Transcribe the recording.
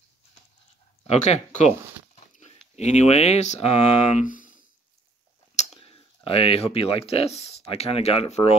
Okay, cool. Anyways, I hope you like this. I kind of got it for